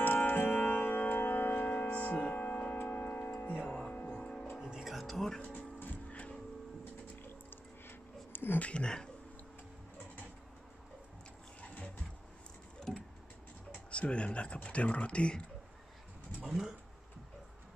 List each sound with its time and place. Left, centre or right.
0.0 s music: left
2.0 s music: left
2.9 s tick-tock: left
3.5 s music: left
4.6 s music: centre
5.4 s music: left
8.3 s a sound: left
8.5 s speech: left
13.8 s speech: left
16.4 s a sound: centre